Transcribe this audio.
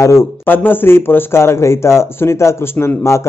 పద్మశ్రీ పురస్కార గ్రహీత సునీతా కృష్ణన్ మా.